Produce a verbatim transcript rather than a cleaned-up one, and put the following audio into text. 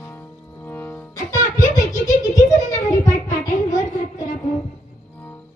आता आपल्यापैकी ते किती जणांना हरिपाठ पाठ आहे? वर हात करा पाहू.